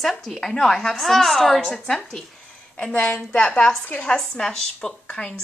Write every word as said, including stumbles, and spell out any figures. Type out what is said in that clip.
It's empty. I know, I have some storage that's empty. And then that basket has Smashbook kinds.